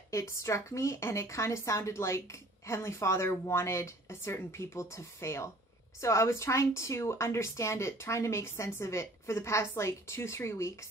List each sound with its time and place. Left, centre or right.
0.1 s a woman's voice: left